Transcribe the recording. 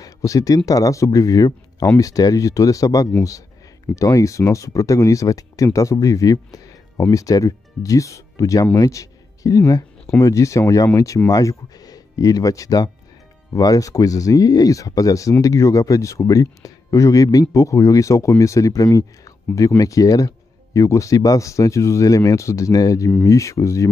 Você tentará sobreviver ao mistério de toda essa bagunça. Então é isso, nosso protagonista vai ter que tentar sobreviver ao mistério disso, do diamante, que ele, né, como eu disse, é um diamante mágico e ele vai te dar várias coisas. E é isso, rapaziada, vocês vão ter que jogar pra descobrir. Eu joguei bem pouco, eu joguei só o começo ali pra mim ver como é que era. E eu gostei bastante dos elementos, né, de místicos, de